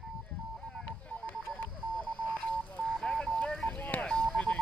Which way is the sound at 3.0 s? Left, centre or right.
Centre.